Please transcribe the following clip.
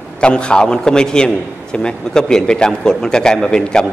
กำขาวมันก็ไม่เที่ยงใช่ไหมมันก็เปลี่ยนไปตามกฎมันก็กลายมาเป็นกำ